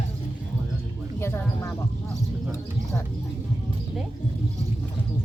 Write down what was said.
เฮียสลัดมาบอก เด้